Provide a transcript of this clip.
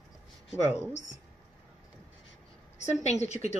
Rose. Some things that you could do.